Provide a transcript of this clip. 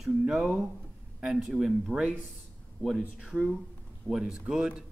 To know and to embrace what is true, what is good,